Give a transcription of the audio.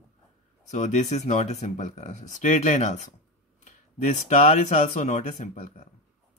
So this is not a simple curve. Straight line also. This star is also not a simple curve.